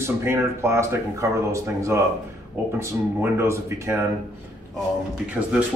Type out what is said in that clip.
Some painter's plastic and cover those things up. Open some windows if you can, because this